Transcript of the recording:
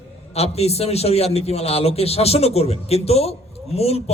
আপনি ইসলামী শরিয়ার নীতিমালা আলোকে শাসনও করবেন, কিন্তু মূল।